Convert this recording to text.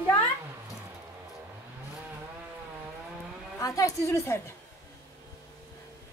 Ya. آتش سیزونو سرده.